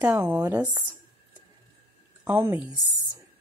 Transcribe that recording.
Horas ao mês.